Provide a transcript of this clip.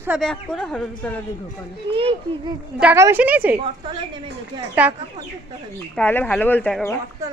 সব এক করে হরতলাতে ঢোকালো। টাকা বেশি নিয়েছে? বটতলায় নেমে গেছে, হ্যাঁ, টাকা 50 টাকা নিয়েছে। তাহলে ভালো বলতে হয় বাবা। বটতলা।